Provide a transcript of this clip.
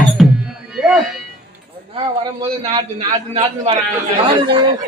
நான் வரும்போது நாட்டு நாட்டு நாட்டுன்னு வராங்க. யாரு?